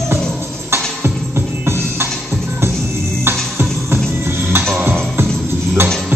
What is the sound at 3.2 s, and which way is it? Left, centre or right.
Music, right.